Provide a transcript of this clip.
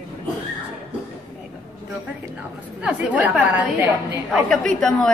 Prego. Perché no? Ma scusa, sei tu No, se vuoi la parto io. quarantenne. Ho capito, amore.